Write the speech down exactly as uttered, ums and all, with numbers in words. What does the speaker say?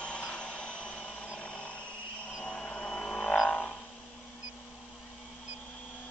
(no speech)